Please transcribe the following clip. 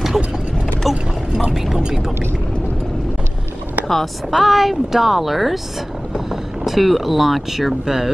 Oh, oh, bumpy, bumpy, bumpy. Costs $5 to launch your boat.